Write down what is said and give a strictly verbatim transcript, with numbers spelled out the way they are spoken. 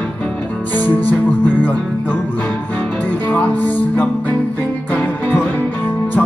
Synes jeg kunne høre noget. Det rasler med lænkerne på.